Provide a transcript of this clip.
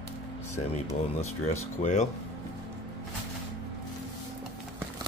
Semi-boneless dressed quail.